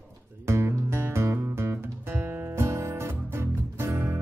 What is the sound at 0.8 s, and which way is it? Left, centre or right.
Music, right.